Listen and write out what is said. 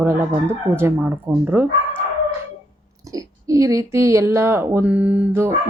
ಅವರೆಲ್ಲ ಬಂದು ಪೂಜೆ ಮಾಡಿಕೊಂಡ್ರು. ಈ ರೀತಿ ಎಲ್ಲ ಒಂದು.